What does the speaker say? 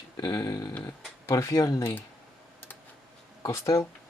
Парафіяльний костел.